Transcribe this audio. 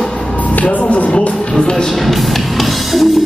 Сега съм с блуз, да знаеш.